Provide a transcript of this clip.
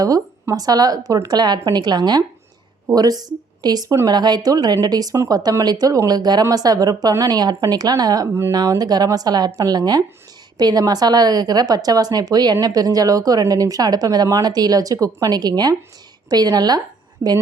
அளவு மசாலா பொருட்களை ஆட் பண்ணிக்கலாங்க. 1 டீஸ்பூன் மிளகாய்த்தூள், 2 டீஸ்பூன் கொத்தமல்லி தூள். உங்களுக்கு கரம் மசாலா விருப்பம்னா நீங்கள் ஆட் பண்ணிக்கலாம். நான் வந்து கரம் மசாலா ஆட் பண்ணலைங்க. இப்போ இந்த மசாலா இருக்கிற பச்சை வாசனை போய் எண்ணெய் பிரிஞ்ச அளவுக்கு ஒரு 2 நிமிஷம் அடுப்பை மிதமான தீயில வச்சு குக் பண்ணிக்கிங்க. இப்போ இது நல்லா.